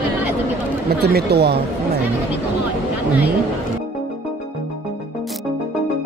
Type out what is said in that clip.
อาจจะมี มันจะมีตัวข้างใน มีตัวอ่อนอยู่ด้านใน อืม